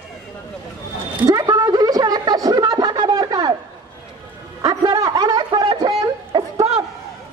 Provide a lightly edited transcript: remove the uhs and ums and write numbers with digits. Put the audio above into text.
যে কোনো জিনিসের একটা সীমা থাকা দরকার। আপনারা অনেক করেছেন, স্টপ।